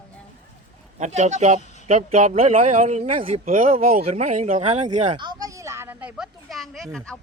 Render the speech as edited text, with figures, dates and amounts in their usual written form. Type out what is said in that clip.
อันจอบจอบจอบจอบลอยลอยๆเอานั่งสิเผลอเว้าขึ้นมาเองดอกหาลังเทีย เอาก็อีหลานั่นได้เบิดทุกอย่างเด้คันเอา